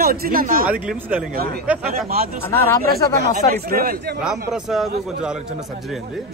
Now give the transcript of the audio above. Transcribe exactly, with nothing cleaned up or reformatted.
అది glimpse darling అది. అన్న రామ్ ప్రసాద్ అన్న వస్తారు ఇప్పుడు. రామ్ ప్రసాద్ కొంచెం ఆల్రెడీ చిన్న సర్జరీ అయింది.